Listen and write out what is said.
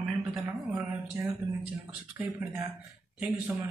Comment बताना और अगर चैनल पर नए चैनल को सब्सक्राइब कर देना। Thank you so much.